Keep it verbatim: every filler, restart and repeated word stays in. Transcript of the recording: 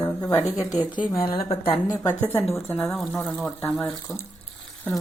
வந்து வடிகட்டி வச்சு மேலெல்லாம் இப்போ தண்ணி, பச்சை தண்ணி ஊற்றினா தான் ஒன்றோட ஒன்று ஒட்டாமல் இருக்கும்.